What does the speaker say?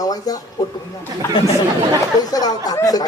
गावायचा पोट पैसे गावतात.